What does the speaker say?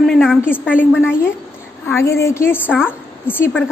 हमने नाम की स्पेलिंग बनाई है। आगे देखिए साल, इसी प्रकार।